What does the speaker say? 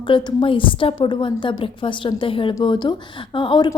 ಮಕ್ಕಳು ತುಂಬ ಇಷ್ಟಪಡುವಂಥ ಬ್ರೇಕ್ಫಾಸ್ಟ್ ಅಂತ ಹೇಳ್ಬೋದು. ಅವ್ರಿಗೆ.